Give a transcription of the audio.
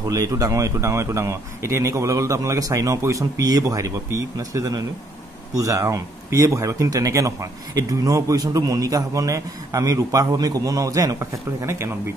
হ'লে এইটো ডাঙৰ, এইটো ডাঙৰ, এইটো ডাঙৰ। এতিয়া এনেই ক'বলৈ গ'লেতো আপোনালোকে 4 নম্বৰ পজিশ্যন পিয়ে বহাই দিব। পি কোন আছিলে জানো? এইটো পূজা, অঁ, পিয়ে বহাই দিব। কিন্তু তেনেকৈ নহয়। এই 2 নম্বৰ পজিশ্যনটো মণিকা হ'বনে আমি ৰূপাৰ হ'ব আমি ক'ব নোৱাৰোঁ যে এনেকুৱা ক্ষেত্ৰত, সেইকাৰণে কেনট বি।